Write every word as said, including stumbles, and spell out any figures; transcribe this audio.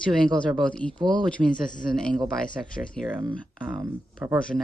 Two angles are both equal, which means this is an angle bisector theorem um, proportionality.